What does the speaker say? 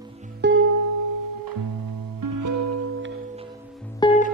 (no speech)